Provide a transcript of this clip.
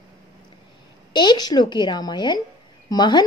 एक श्लोकी रामायण महान.